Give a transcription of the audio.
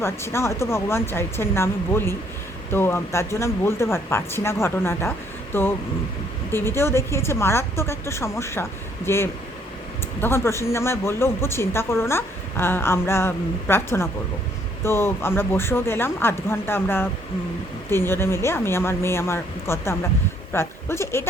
পারছি না, হয়তো ভগবান চাইছেন না আমি বলি, তো তার জন্য আমি বলতে পারছি না ঘটনাটা। তো টিভিতেও দেখিয়েছে মারাত্মক একটা সমস্যা, যে তখন প্রসেনজিৎ আমায় বললো, অপু চিন্তা করো না, আমরা প্রার্থনা করব। তো আমরা বসেও গেলাম, আধ ঘন্টা আমরা তিনজনে মিলে, আমি, আমার মেয়ে, আমার কর্তা, আমরা বলছি এটা।